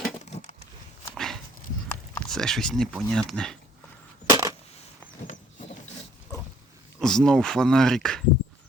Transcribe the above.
Це щось непонятне. Знов фонарик.